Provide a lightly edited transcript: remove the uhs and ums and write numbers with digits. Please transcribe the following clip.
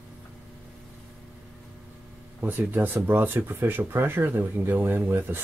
Once we've done some broad superficial pressure, then we can go in with a